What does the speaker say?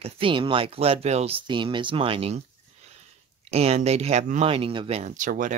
A theme, like Leadville's theme is mining, and they'd have mining events.